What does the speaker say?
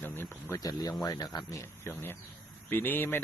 ตรงนี้ผมก็จะเลี้ยงไว้นะครับเนี่ยช่วงนี้ ปีนี้ไม่